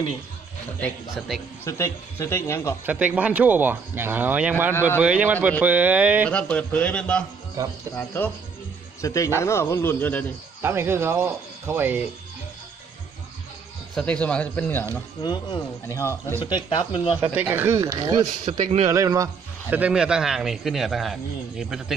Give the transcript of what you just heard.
นี่ สเต็ก สเต็ก สเต็ก สเต็กหยังเกาะ สเต็กบ่ทันโชว์บ่ ยัง อ๋อ ยังบ่ทันเปิดเผย ยังบ่ทันเปิดเผย บ่ทันเปิดเผยแม่นบ่ ครับ สาธุ สเต็กหยังเนาะ ผมลุ้นอยู่เดี๋ยวนี้ ตับนี่คือเขาไอ้สเต็กส่วนมากเขาจะเป็นเนื้อเนาะ อันนี้เขา สเต็กตับแม่นบ่ สเต็กก็คือสเต็กเนื้อเลยแม่นบ่ สเต็กเนื้อต่างหากนี่ คือเนื้อต่างหาก นี่เป็นสเต็ก